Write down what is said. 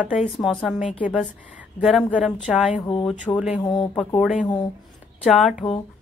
आता है इस मौसम में कि बस गरम गरम चाय हो, छोले हो, पकोड़े हो, चाट हो।